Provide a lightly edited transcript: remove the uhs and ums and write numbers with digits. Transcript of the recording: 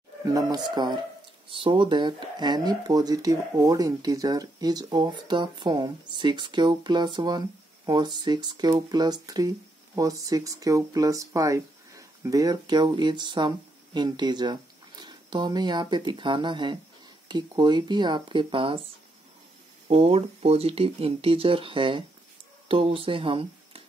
नमस्कार। So that any positive odd integer is of the form 6q plus 1 और 6q plus 3 और 6q plus 5 where q is some integer। तो हमें यहाँ पे दिखाना है कि कोई भी आपके पास odd positive integer है तो उसे हम